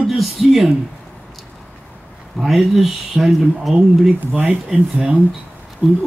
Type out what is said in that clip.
Protestieren. Beides scheint im Augenblick weit entfernt und